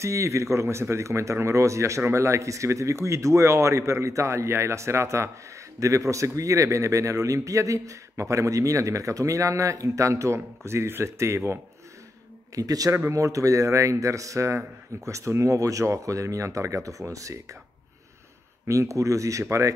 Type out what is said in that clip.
Vi ricordo come sempre di commentare numerosi, lasciare un bel like, iscrivetevi qui, 2 ori per l'Italia e la serata deve proseguire, bene bene alle Olimpiadi, ma parliamo di Milan, di mercato Milan. Intanto così riflettevo che mi piacerebbe molto vedere Reijnders in questo nuovo gioco del Milan targato Fonseca. Mi incuriosisce parecchio.